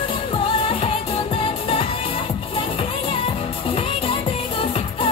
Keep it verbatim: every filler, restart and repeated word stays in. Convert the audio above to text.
뭐라 해도 난 나야. 난 그냥 내가 되고 싶어.